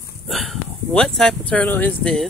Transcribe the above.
What type of turtle is this?